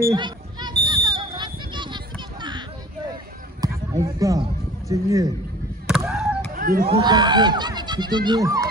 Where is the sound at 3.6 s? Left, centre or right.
Centre.